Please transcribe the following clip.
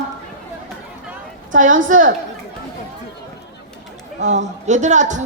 자, 연습. 얘들아, 두.